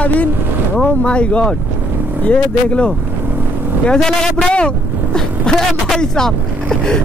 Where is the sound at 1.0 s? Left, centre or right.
Left.